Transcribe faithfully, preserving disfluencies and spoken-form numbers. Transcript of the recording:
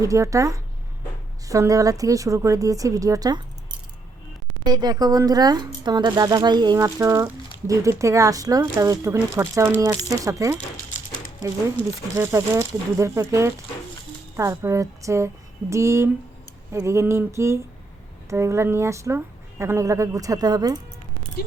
ভিডিওটা সন্ধেবেলা থেকেই শুরু করে দিয়েছি ভিডিওটা। এই দেখো বন্ধুরা, তোমাদের দাদাভাই এইমাত্র ডিউটির থেকে আসলো, তবে একটুখানি খরচাও নিয়ে আসছে সাথে। এই যে বিস্কুটের প্যাকেট, দুধের প্যাকেট, তারপরে হচ্ছে ডিম, এদিকে নিমকি, তো এগুলো নিয়ে আসলো। এখন এগুলোকে গুছাতে হবে।